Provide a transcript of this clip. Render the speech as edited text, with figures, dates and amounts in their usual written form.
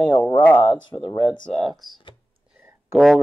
Rods for the Red Sox. Gold.